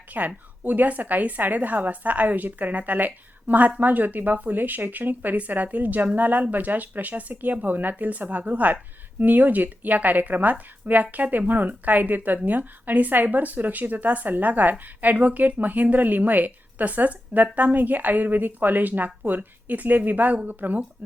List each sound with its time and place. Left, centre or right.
0.1 s speech: right